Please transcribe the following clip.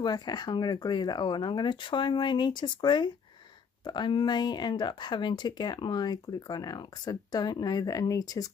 Work out how I'm going to glue that on. I'm going to try my Anita's glue, but I may end up having to get my glue gun out because I don't know that Anita's